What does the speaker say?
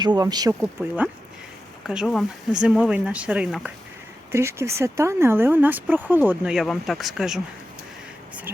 Покажу вам, що купила. Покажу вам зимовий наш ринок. Трішки все тане, але у нас прохолодно, я вам так скажу. Зараз.